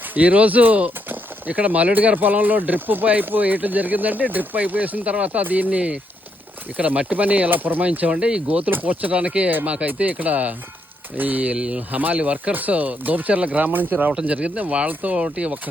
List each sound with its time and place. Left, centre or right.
0.1 s speech: right
7.5 s speech: right
8.1 s speech: centre
8.4 s speech: right
9.5 s speech: right
11.5 s speech: centre
11.8 s speech: right
14.1 s speech: right